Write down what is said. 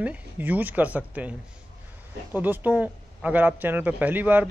में यूज कर सकते हैं। तो दोस्तों, अगर आप चैनल पर पहली बार।